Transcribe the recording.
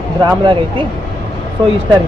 ಗ್ರಾಮದಾಗ ಐತಿ. ಸೊ ಇಷ್ಟ ರೀ.